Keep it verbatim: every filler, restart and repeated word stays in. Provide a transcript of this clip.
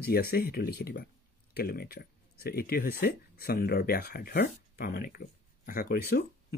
যি আছে সেইটো লিখি দিবা, কিলোমিটাৰ। চ' এইটোৱে হৈছে চন্দ্ৰৰ ব্যাসাৰ্ধৰ প্ৰামাণিক ৰূপ। আশা কৰিছোঁ।